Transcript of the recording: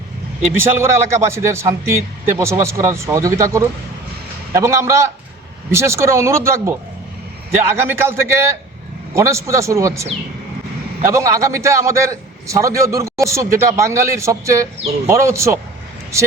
এই বিশালগড় এলাকাবাসীদের শান্তিতে বসবাস করার সহযোগিতা করুন। এবং আমরা বিশেষ করে অনুরোধ রাখব যে আগামীকাল থেকে গণেশ পূজা শুরু হচ্ছে এবং আগামীতে আমাদের শারদীয় দুর্গোৎসব, যেটা বাঙালির সবচেয়ে বড় উৎসব,